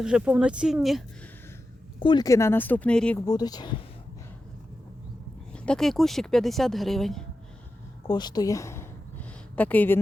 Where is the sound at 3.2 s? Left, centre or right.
Centre.